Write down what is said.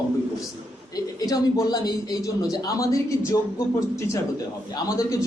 অঙ্কই করছি। এটা আমি বললাম এই জন্য যে আমাদেরকে যোগ্য টিচার হতে হবে, আমাদেরকে।